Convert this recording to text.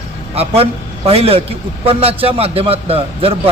आपण पाहिलं की उत्पन्नाच्या माध्यमातून जर.